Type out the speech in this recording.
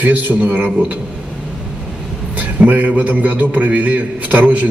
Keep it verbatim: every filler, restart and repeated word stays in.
Ответственную работу. Мы в этом году провели второй